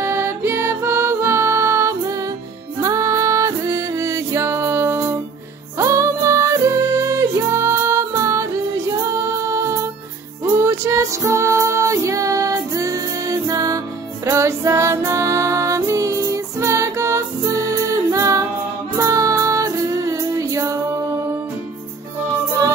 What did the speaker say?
Ciebie wołamy, Maryjo. O Maryjo, Maryjo, ucieczko jedyna, proś za nami swego Syna, Maryjo.